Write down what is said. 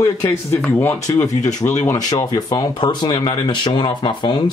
Clear cases if you want to, if you just really want to show off your phone. Personally, I'm not into showing off my phone.